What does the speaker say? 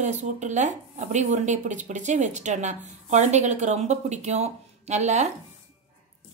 சூட்டில் அப்படியே உருண்டையை பிடிச்சி பிடிச்சி வச்சிட்டோன்னா குழந்தைகளுக்கு ரொம்ப பிடிக்கும். நல்லா.